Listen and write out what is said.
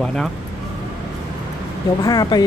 เนาะ เดี๋ยวพาไป